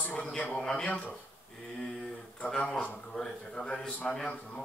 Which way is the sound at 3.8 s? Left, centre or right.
Left.